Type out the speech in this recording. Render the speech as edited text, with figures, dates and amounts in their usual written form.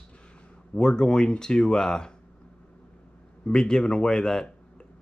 We're going to be giving away that.